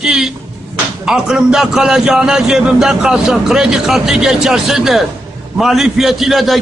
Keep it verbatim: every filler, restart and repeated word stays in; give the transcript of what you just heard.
Ki aklımda kalacağına cebimde kalsın. Kredi kartı geçersizdir. Mali fiyatıyla da.